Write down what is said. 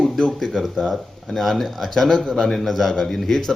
उद्योग ते करतात आणि अचानक राणेंना जाग आली आणि हेच.